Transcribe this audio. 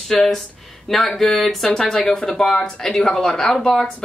Just not good. Sometimes I go for the box. I do have a lot of out of box,